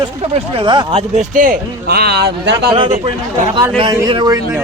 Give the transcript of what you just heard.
Best కదా. అది బెస్టే. ధనపాల్ రెడ్డి. ఈయన పోయిందని.